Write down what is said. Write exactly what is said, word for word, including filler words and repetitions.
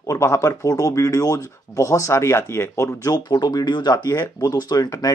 और वहाँ पर फोटो वीडियोज बहुत सारी आती है और जो फोटो वीडियोज आती है वो दोस्तों इंटरनेट।